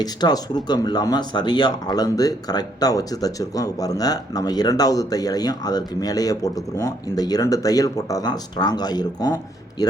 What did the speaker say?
Extra சுருக்கம் இல்லாமல் சரியாக அளந்து கரெக்டாக வச்சு தச்சிருக்கோம். இப்போ பாருங்கள், நம்ம இரண்டாவது தையலையும் அதற்கு மேலேயே போட்டுக்கிருவோம். இந்த இரண்டு தையல் போட்டால் தான் ஸ்ட்ராங்காக இருக்கும்.